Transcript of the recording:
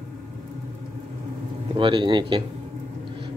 Вареники.